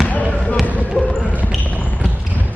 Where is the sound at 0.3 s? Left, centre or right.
Left.